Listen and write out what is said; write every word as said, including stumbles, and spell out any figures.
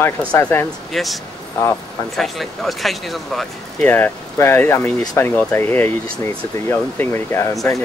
Michael Southend? Yes. Oh, fantastic. Occasionally. Not as occasionally as I'd like. Yeah, well, I mean, you're spending all day here, you just need to do your own thing when you get home, don't you?